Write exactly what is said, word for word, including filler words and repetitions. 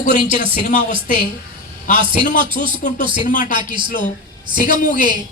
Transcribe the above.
గురించిన సినిమా వస్తే ఆ సినిమా చూసుకుంటూ సినిమా టాకీస్లో సిగమూగే.